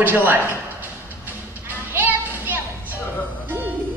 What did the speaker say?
Would you like? A ham sandwich.